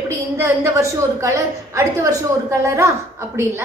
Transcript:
எப்படி இந்த வருஷம் ஒரு கலர், அடுத்த வருஷம் ஒரு கலரா அப்படின்லாம்.